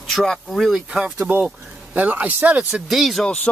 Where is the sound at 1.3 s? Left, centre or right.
Right.